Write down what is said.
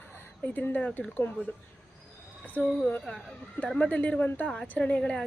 ಇದರಿಂದ ನಾವು ತಿಳ್ಕೊಬೋದು. ಸೊ ಧರ್ಮದಲ್ಲಿರುವಂಥ ಆಚರಣೆಗಳೇ.